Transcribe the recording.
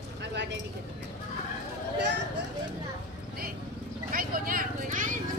มาว่าได้นี่กัน นี่ใครก็ยากเลย.